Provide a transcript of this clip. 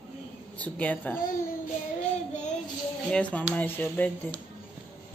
together. Yes, Mama, it's your birthday.